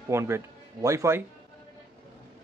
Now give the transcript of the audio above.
Fonbet Wi-Fi.